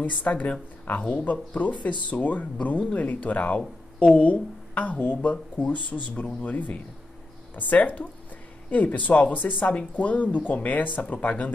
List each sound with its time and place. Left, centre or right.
0.0 s speech: left